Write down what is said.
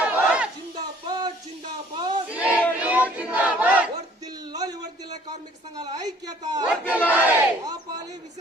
జిందాబాద్ జిందాబాద్. వర్ధిల్లాలి వర్ధిల్లాలి కార్మిక సంఘాల ఐక్యత. ఆపాలి.